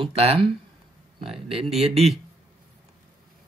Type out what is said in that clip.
48 đấy, đến DSD.